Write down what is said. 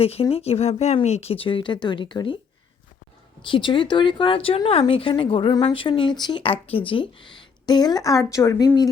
দেখে নিই কীভাবে আমি এই খিচুড়িটা তৈরি করি। খিচুড়ি তৈরি করার জন্য আমি এখানে গরুর মাংস নিয়েছি 1 কেজি। তেল আর চর্বি।